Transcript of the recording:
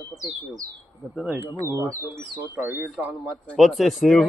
Aconteceu. Cantando aí, meu gosto. Solto aí, ele tava no mato. Pode ser seu.